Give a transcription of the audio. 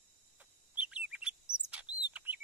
(no speech)